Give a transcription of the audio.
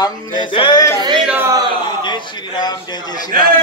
Jai Shri Ram, Jai Shri Ram, Jai Jai Shri Ram.